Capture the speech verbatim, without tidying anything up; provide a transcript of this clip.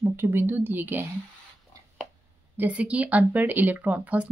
मुख्य बिंदु दिए गए हैं, जैसे कि unpaired electron first.